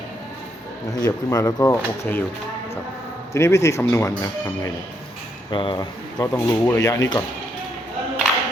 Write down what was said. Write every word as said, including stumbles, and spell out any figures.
นะเหยียบขึ้นมาแล้วก็โอเคอยู่ครับ ทีนี้วิธีคำนวณนะทำไงเนี่ย เอ่อก็ต้องรู้ระยะนี้ก่อน